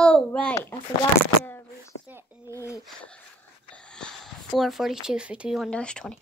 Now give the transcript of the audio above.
Oh, right. I forgot to reset the 44251-20.